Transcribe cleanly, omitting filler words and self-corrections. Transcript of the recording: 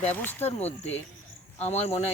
ব্যবস্থার মধ্যে আমার মনে হয়।